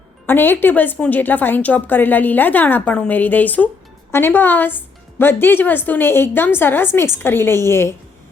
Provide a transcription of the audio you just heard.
અને 1 table spoon જેટલા fine chop કરેલા લીલા ધાણા પણ ઉમેરી દઈશું અને બસ, બધી જ વસ્તુને એકદમ સરસ મિક્સ કરી લઈએ.